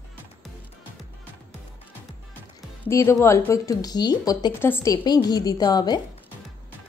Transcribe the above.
দিয়ে দেবো অল্প একটু ঘি, প্রত্যেকটা স্টেপেই ঘি দিতে হবে।